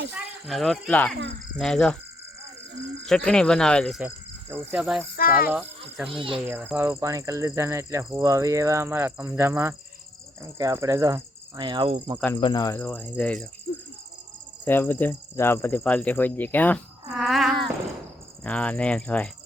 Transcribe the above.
ને રોટલા ને જો ચટણી બનાવેલી છે. એવું છે ભાઈ. ચાલો જમી લઈએ હવે. વાળું પાણી કરી લીધા ને એટલે હુવા આવી એવા અમારા કમધામાં. એમ કે આપણે તો અહીંયા આવું મકાન બનાવેલું હોય, જઈ લો છે બધું. આ બધી પાલટી હોય ગઈ ક્યાં? હા ને ભાઈ.